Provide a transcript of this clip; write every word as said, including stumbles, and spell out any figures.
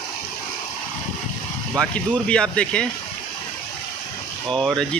बाकी दूर भी आप देखें और जी।